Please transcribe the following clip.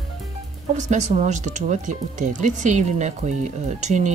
Ovu smesu možete čuvati u teglici ili nekoj čini.